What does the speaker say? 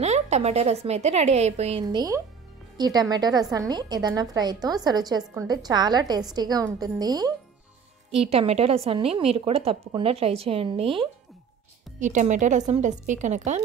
Tomato రసం అయితే ready అయిపోయింది. ఈ టమాటో రసాన్ని ఏదన్నా ఫ్రైతో సర్వ్ చేసుకుంటే చాలా టేస్టీగా ఉంటుంది. ఈ టమాటో రసాన్ని మీరు కూడా తప్పకుండా ట్రై చేయండి. ఈ టమాటో రసం రెసిపీ కనుక